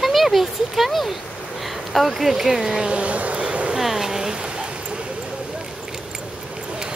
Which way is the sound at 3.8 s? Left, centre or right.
Centre.